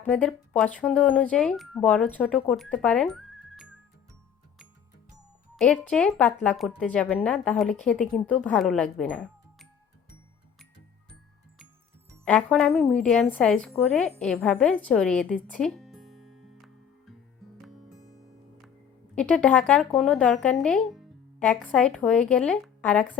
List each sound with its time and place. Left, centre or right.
0.0 s speech: centre
5.5 s speech: centre
11.1 s music: centre
12.2 s speech: centre
15.6 s music: centre
19.1 s speech: centre